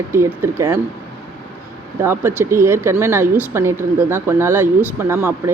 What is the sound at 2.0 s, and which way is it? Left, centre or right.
Speech, centre.